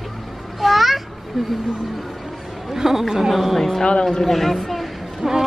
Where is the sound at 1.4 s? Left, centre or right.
Centre.